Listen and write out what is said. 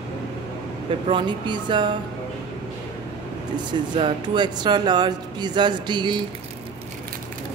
Pepperoni pizza. This is 2 extra large pizzas deal.